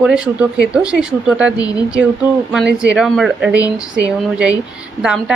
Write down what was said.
করে সুতো খেত, সেই সুতোটা দিইনি, যেহেতু মানে যেরম রেঞ্জ সেই অনুযায়ী দামটা।